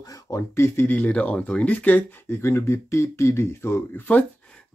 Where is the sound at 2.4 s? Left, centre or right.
Left.